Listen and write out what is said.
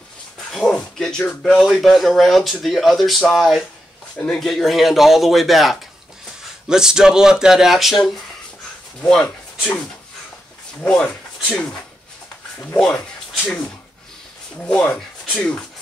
Boom. Get your belly button around to the other side and then get your hand all the way back. Let's double up that action. 1, 2, 1, 2, 1, 2, 1, 2.